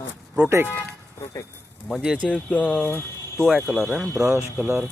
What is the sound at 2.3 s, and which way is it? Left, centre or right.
Speech, centre.